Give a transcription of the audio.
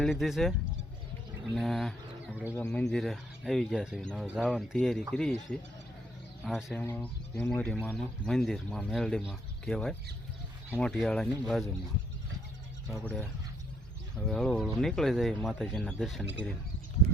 લીધી છે અને આપણે તો મંદિરે આવી ગયા છે અને હવે જવાની તૈયારી કરીએ છીએ. આ છે અમારું ભીમોરીમાનું મંદિર, માં મેલડીમાં કહેવાય, અમઠિયાળાની બાજુમાં. તો આપણે હવે હળવું હળવું નીકળી જઈએ માતાજીના દર્શન કરીને.